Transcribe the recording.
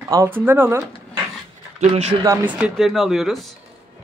Altından alın. Durun, şuradan misketlerini alıyoruz.